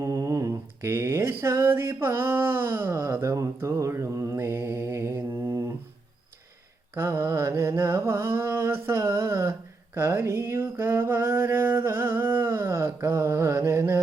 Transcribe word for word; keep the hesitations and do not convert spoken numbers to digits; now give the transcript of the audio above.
കേശാദിപാദം തൊഴുന്നേൻ. കാനനവാസ കലിയുഗ വരദ കാനന.